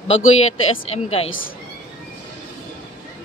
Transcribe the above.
Bago yete SM, guys.